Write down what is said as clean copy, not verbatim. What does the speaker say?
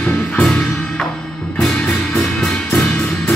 (no speech)